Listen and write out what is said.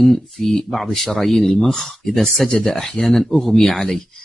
في بعض شرايين المخ، إذا سجد أحيانا أغمي عليه.